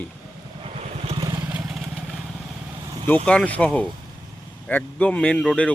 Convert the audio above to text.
দোকান সহ একদম মেন রোডের।